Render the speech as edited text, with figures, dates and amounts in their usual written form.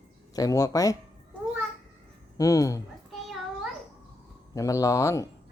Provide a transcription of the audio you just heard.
ใส่หมวกไหม หมวก อืม ใจร้อน เดี๋ยวมันร้อน